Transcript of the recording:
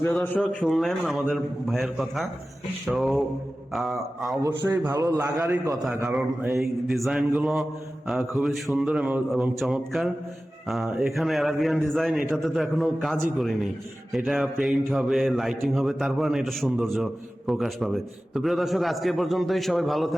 প্রিয় দর্শক, শুনলেন আমাদের ভাইয়ের কথা। তো অবশ্যই ভালো লাগারই কথা, কারণ এই ডিজাইনগুলো খুবই সুন্দর এবং চমৎকার। এখানে অ্যারাবিয়ান ডিজাইন, এটাতে তো এখনো কাজই করিনি, এটা পেইন্ট হবে, লাইটিং হবে, তারপর না এটা সৌন্দর্য প্রকাশ পাবে। তো প্রিয় দর্শক, আজকে পর্যন্তই, সবাই ভালো।